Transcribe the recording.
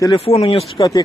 Telefonul ne-a stricat.